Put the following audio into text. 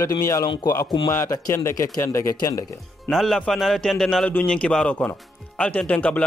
Le ti miŋ ye a loŋ ko a kummaayaata kendeke, kendeke, kendeke. Niŋ ali lafita, n ali tenteŋ, n ali duŋ ɲiŋ kibaaroo kono. Ali tenteŋ ka bula.